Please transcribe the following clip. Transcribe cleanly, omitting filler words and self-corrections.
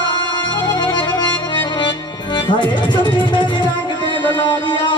ہائے چنی میری رنگ دے للاریا۔